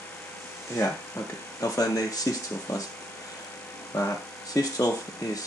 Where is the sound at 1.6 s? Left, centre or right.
Left.